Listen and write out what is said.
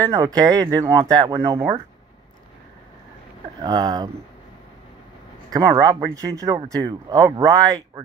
Okay, I didn't want that one no more. Come on, Rob, what are you changing it over to? All right, we're